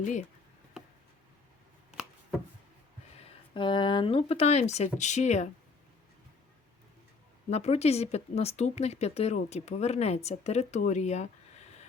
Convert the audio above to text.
Ну, питаємося, чи на протязі наступних 5 років повернеться територія.